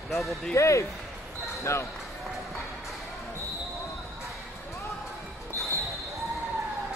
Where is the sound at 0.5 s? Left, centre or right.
Left.